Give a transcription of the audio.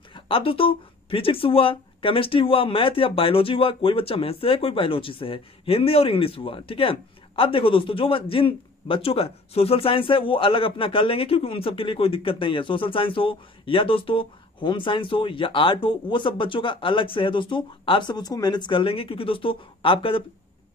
अब दोस्तों फिजिक्स हुआ, केमिस्ट्री हुआ, मैथ या बायोलॉजी हुआ, कोई बच्चा मैथ से है कोई बायोलॉजी से है, हिंदी और इंग्लिश हुआ, ठीक है। अब देखो दोस्तों, जो जिन बच्चों का सोशल साइंस है वो अलग अपना कर लेंगे, क्योंकि उन सब के लिए कोई दिक्कत नहीं है। सोशल साइंस हो या दोस्तों होम साइंस हो या आर्ट हो, वो सब बच्चों का अलग से है दोस्तों, आप सब उसको मैनेज कर लेंगे, क्योंकि दोस्तों आपका जब